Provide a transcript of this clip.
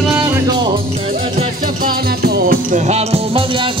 La ricotta, la già fa una botta, a Roma piace.